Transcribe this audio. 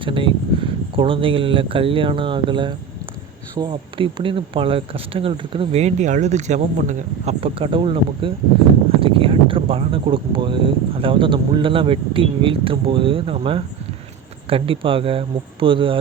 பிரச்சனை, குழந்தைகள் இல்லை, கல்யாணம் ஆகலை, ஸோ அப்படி இப்படின்னு பல கஷ்டங்கள் இருக்குன்னு வேண்டி அழுது ஜெபம் பண்ணுங்கள். அப்போ கடவுள் நமக்கு அதுக்கு ஏற்ற பலனை கொடுக்கும்போது, அதாவது அந்த முள்ளெல்லாம் வெட்டி வீழ்த்தும் போது நாம் கண்டிப்பாக 30.